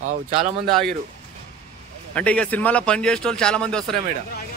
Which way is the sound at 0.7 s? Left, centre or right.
Centre.